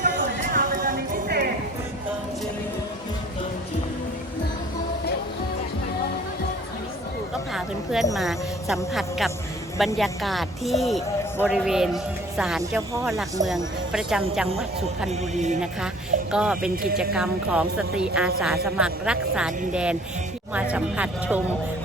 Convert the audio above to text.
ครูก็พาเพื่อนๆมาสัมผัสกับบรรยากาศที่บริเวณศาลเจ้าพ่อหลักเมืองประจำจังหวัดสุพรรณบุรีนะคะ ก็เป็นกิจกรรมของสตรีอาสาสมัครรักษาดินแดนที่มาสัมผัสชม